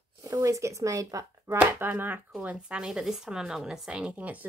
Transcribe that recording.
It always gets made right by Michael and Sammy, but this time I'm not going to say anything. It's